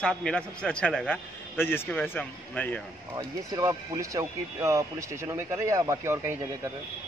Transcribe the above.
साथ मिला, सबसे अच्छा लगा, तो जिसकी वजह से मैं ये हूँ। और ये सिर्फ आप पुलिस चौकी, पुलिस स्टेशनों में कर रहे हैं या बाकी और कहीं जगह कर रहे हैं?